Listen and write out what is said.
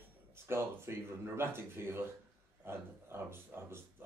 Scarlet fever and rheumatic fever, and I was.